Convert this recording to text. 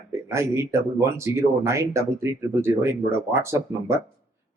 அப்படின்னா 8110933000 எங்களோட WhatsApp number.